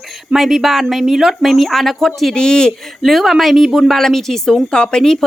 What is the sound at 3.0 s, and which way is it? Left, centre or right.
A woman's voice, centre.